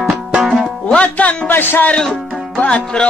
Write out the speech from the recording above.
وطن بشر.